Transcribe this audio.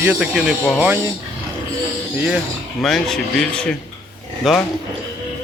Є такі непогані, є менші, більші. Да?